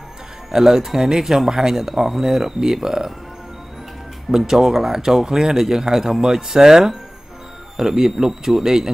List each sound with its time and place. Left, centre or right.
0.5 s speech: centre
4.3 s speech: centre